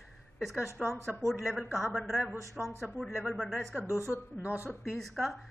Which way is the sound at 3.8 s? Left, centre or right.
Right.